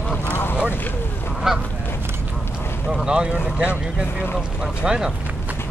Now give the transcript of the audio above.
Morning. No, now you're in the camera. You're gonna be on China.